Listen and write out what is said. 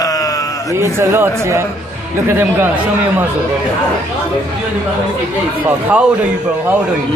It's a lot, yeah. Look at them guns. Show me your muzzle, bro. Fuck. How old are you, bro? How old are you?